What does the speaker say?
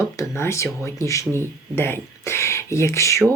Тобто на сьогоднішній день. Якщо